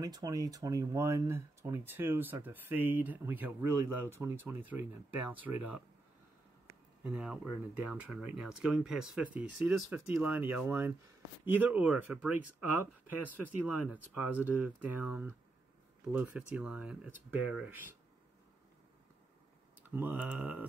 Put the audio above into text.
2020, 21, 22 start to fade, and we go really low 2023 and then bounce right up. And now we're in a downtrend right now. It's going past 50. See this 50 line, the yellow line? Either or, if it breaks up past 50 line, it's positive. Down below 50 line, it's bearish.